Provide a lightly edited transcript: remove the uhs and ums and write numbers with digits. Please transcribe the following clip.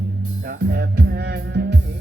จะแอบแทงให้